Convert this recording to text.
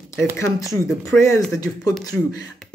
have come through. The prayers that you've put through.